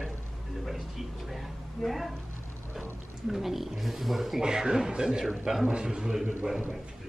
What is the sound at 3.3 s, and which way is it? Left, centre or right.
Speech, centre.